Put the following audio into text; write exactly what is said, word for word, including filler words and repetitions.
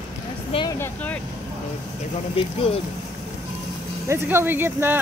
There's there, the cart. They're gonna be good. Let's go, we get the.